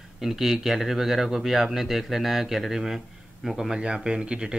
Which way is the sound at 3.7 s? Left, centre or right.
Centre.